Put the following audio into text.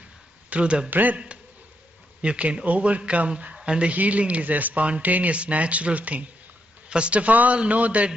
Through the breath, you can overcome, and the healing is a spontaneous, natural thing. First of all, know that.